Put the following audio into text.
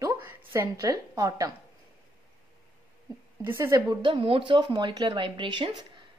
To central atom. This is about the modes of molecular vibrations.